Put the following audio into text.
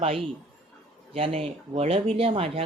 बाई, ज्याने वळविल्या माझ्या.